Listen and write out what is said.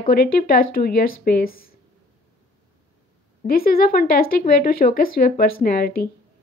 Decorative touch to your space. This is a fantastic way to showcase your personality.